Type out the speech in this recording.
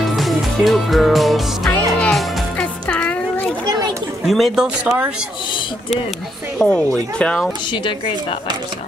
You cute girls. I made a star like You made those stars? She did. Holy cow. She decorated that by herself.